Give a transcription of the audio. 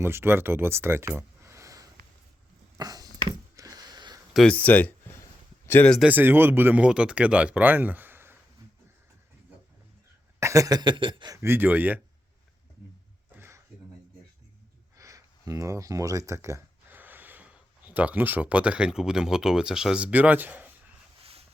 04.23. Тобто цей. Через 10 год будемо год откидати, правильно? Відео є. Хер найдеш ти. Ну, може й таке. Так, ну що, потихеньку будемо готуватися щось збирати.